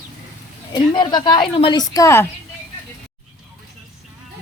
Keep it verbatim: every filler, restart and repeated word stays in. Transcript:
Elmer, kakain, umalis ka.